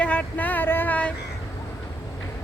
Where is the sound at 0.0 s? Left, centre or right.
Centre.